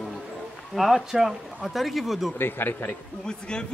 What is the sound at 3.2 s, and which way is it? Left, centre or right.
Speech, centre.